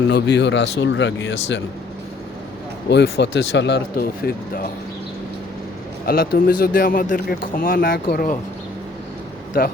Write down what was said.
নবী ও রাসূলরা গিয়েছেন, ওই পথে চলার তৌফিক দাও। আল্লাহ, তুমি যদি আমাদেরকে ক্ষমা না করো।